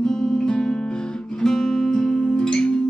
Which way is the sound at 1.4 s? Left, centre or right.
Centre.